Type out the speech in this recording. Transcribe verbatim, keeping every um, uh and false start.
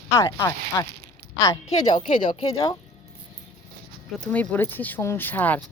আয় আয় আয় আয়, খেয়ে যাও খেয়ে যাও খেয়ে যাও। প্রথমেই বলেছি সংসার।